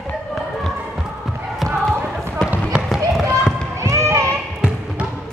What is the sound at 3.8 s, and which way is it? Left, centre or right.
Basketball bounce, right.